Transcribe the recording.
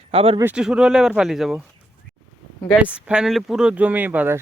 আবার বৃষ্টি শুরু হলে আবার পালিয়ে যাবো। গাইস ফাইনালি পুরো জমি বাঁধা।